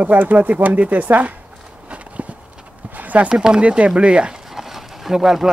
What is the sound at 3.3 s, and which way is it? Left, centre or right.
Speech, right.